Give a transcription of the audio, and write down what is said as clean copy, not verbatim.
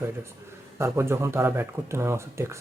Riders. তারপর যখন তারা ব্যাট করতে নেমে আসে।